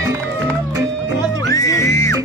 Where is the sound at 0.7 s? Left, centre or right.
Right.